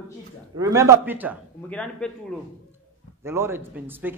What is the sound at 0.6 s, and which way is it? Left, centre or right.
Speech, centre.